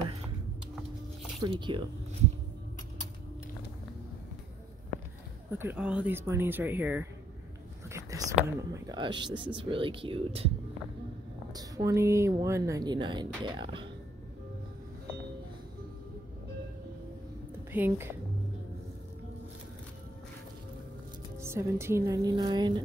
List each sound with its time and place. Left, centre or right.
1.4 s speech: centre
5.6 s speech: centre; by 10.5 s right
11.5 s speech: centre
17.7 s speech: centre
21.4 s speech: centre